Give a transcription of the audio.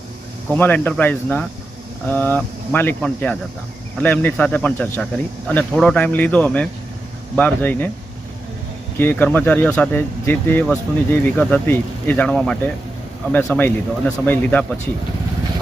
કોમલ એન્ટરપ્રાઇઝના માલિક પણ ત્યાં જ હતા, એટલે એમની સાથે પણ ચર્ચા કરી અને થોડો ટાઈમ લીધો અમે બહાર જઈને કે કર્મચારીઓ સાથે જે તે વસ્તુની જે વિગત હતી એ જાણવા માટે અમે સમય લીધો અને સમય લીધા પછી.